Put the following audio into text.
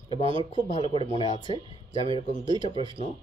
এবং আমার খুব ভালো করে মনে আছে যে আমি এরকম দুইটা প্রশ্ন।